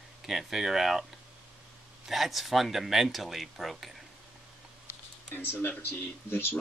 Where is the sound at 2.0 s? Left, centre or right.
Centre.